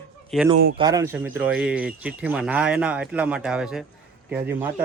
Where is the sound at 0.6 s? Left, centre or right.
Right.